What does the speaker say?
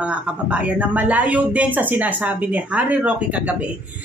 Mga kababayan, na malayo din sa sinasabi ni Harry Roque kagabi.